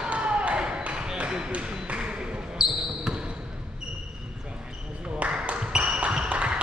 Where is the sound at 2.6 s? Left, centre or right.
Centre.